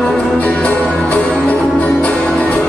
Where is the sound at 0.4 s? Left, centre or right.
Left.